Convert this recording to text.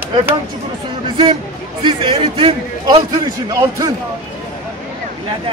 Efemçukuru suyu bizim. Siz eritin, altın için altın.